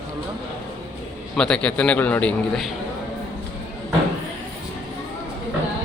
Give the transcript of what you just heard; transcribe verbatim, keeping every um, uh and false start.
ಮತ್ತು ಕೆತ್ತನೆಗಳು ನೋಡಿ ಹೆಂಗಿದೆ.